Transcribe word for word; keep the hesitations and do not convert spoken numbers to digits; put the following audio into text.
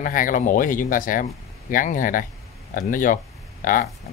Nó hai cái lỗ mũi thì chúng ta sẽ gắn như này đây, ịnh nó vô. Đó.